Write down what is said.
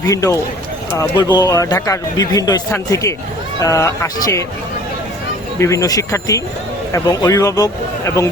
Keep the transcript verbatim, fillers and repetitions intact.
বিভিন্ন আহ, বলবো আহ, ঢাকার বিভিন্ন স্থান থেকে আহ, আসছে বিভিন্ন শিক্ষার্থী এবং অভিভাবক এবং।